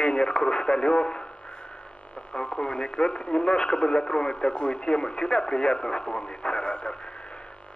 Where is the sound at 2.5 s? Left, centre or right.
Left.